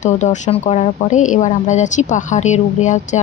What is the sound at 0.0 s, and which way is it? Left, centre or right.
Speech, left.